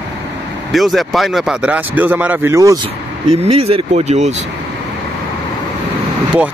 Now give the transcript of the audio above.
Deus é pai, não é padrasto. Deus é maravilhoso e misericordioso.